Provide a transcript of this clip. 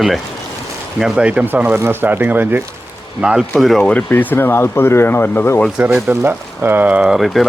അല്ലേ? ഇങ്ങനത്തെ ഐറ്റംസാണ് വരുന്നത്. സ്റ്റാർട്ടിങ് റേഞ്ച് 40 രൂപ. ഒരു പീസിന് 40 രൂപയാണ് വരുന്നത്. ഹോൾസെയിൽ റേറ്റ് അല്ല, റീറ്റെയിൽ.